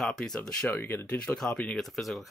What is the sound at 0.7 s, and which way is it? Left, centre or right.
Speech, left.